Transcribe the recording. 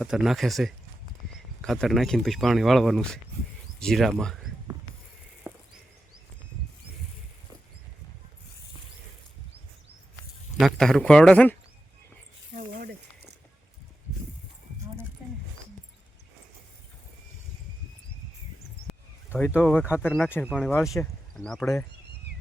ખાતર નાખે છે. ખાતર નાખીને પછી પાણી વાળવાનું છે જીરામાં. નાખતા હરખું આવડે છે ને? આવડે. તો એ તો હવે ખાતર નાખશે ને પાણી વાળશે અને આપણે.